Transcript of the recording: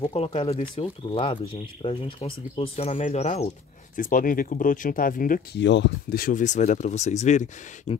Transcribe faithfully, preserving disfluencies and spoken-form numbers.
Vou colocar ela desse outro lado, gente, pra gente conseguir posicionar melhor a outra. Vocês podem ver que o brotinho tá vindo aqui, ó. Deixa eu ver se vai dar pra vocês verem.